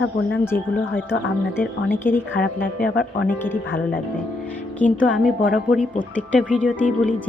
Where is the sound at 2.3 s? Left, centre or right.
Left.